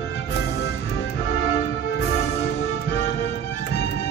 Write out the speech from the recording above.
(no speech)